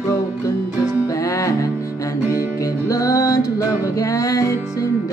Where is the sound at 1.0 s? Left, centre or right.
Left.